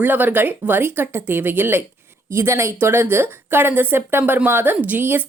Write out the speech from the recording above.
உள்ளவர்கள் வரி கட்ட தேவையில்லை. இதனைத் தொடர்ந்து கடந்த செப்டம்பர் மாதம் GST.